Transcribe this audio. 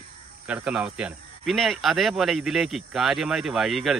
കിടക്കുന്ന അവസ്ഥയാണ്. പിന്നെ അതേപോലെ ഇതിലേക്ക് കാര്യമായിട്ട് വഴികൾ.